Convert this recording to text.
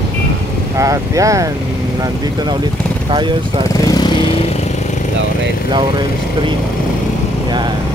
At yan, nandito na ulit tayo sa JP Laurel. Laurel Street. Yan.